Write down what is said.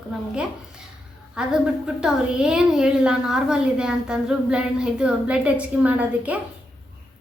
ನಮಗೆ. ಅದು ಬಿಟ್ಬಿಟ್ಟು ಅವ್ರು ಏನು ಹೇಳಿಲ್ಲ, ನಾರ್ಮಲ್ ಇದೆ ಅಂತಂದರು. ಬ್ಲಡ್ ಹೆಚ್ಚಿಗೆ ಮಾಡೋದಕ್ಕೆ.